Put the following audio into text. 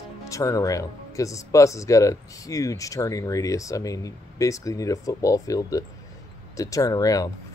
turnaround, because this bus has got a huge turning radius. I mean, you basically need a football field to turn around.